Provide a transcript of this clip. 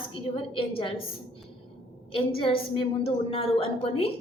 Your angels. Angels మీ ముందు ఉన్నారు అనుకొని.